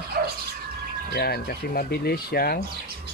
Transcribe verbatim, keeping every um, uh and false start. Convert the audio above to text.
Yan, kasi mabilis siyang